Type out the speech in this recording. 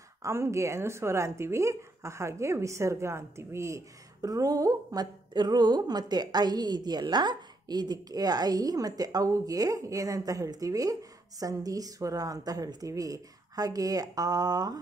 ಅಮ್ಗೆ ಅನುಸ್ವರ ಅಂತೀವಿ, ಹಾಗೆ ವಿಸರ್ಗ ಅಂತೀವಿ. ರು ಮತ್ತು ಐ ಇದೆಯಲ್ಲ, ಇದಕ್ಕೆ ಐ ಮತ್ತು ಔಗೆ ಏನಂತ ಹೇಳ್ತೀವಿ? ಸಂಧಿ ಸ್ವರ ಅಂತ ಹೇಳ್ತೀವಿ. ಹಾಗೆ ಆ.